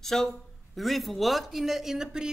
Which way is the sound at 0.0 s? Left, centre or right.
Centre.